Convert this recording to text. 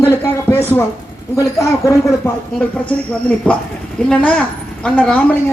உங்களுக்காக பேசுவாள், உங்களுக்காக குரல் கொடுப்பாள், உங்கள் பிரச்சனைக்கு வந்து நிற்பாள். இல்லைன்னா அண்ணன் ராமலிங்கம்.